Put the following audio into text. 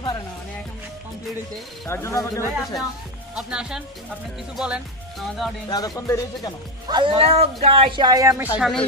পারে না, মানে এখন কমপ্লিট হইছে। তার জন্য অপেক্ষা করতেছে। আপনি আসেন, আপনি কিছু বলেন আমাদের অডিয়েন্স। এতক্ষণ দেরি হয়েছে কেন? Hello guys, I am Shami.